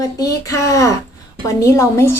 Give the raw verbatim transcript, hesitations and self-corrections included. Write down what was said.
วัสดีค่ะ วันนี้เราไม่